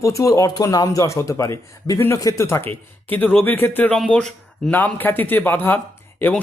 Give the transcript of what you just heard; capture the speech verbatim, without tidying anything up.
প্রচুর অর্থ, নাম যশ হতে পারে, বিভিন্ন ক্ষেত্রে থাকে। কিন্তু রবির ক্ষেত্রে রম্বস, নাম খ্যাতিতে বাধা এবং।